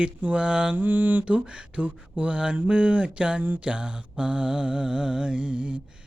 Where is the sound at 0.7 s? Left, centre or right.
Right.